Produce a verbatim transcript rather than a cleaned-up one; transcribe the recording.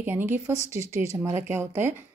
यानी कि first stage हमारा क्या होता है?